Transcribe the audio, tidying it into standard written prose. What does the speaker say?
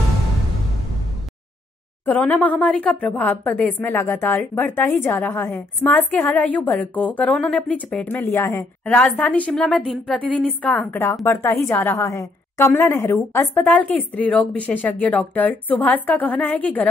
Corona महामारी का प्रभाव प्रदेश में लगातार बढ़ता ही जा रहा है। समाज के हर आयु वर्ग को कोरोना ने अपनी चपेट में लिया है। राजधानी शिमला में दिन प्रतिदिन इसका आंकड़ा बढ़ता ही जा रहा है। कमला नेहरू अस्पताल के स्त्री रोग विशेषज्ञ डॉक्टर सुभाष का कहना है कि गर्भ